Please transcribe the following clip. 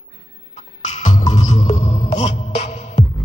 (no speech)